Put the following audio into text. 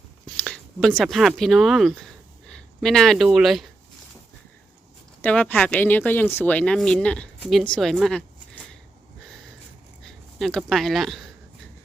เบิ่งสภาพพี่น้อง ไม่น่าดูเลย แต่ว่าผักไอเนี้ยก็ยังสวยนะมิ้นท์อะมิ้นท์สวยมาก นั่นก็ไปละ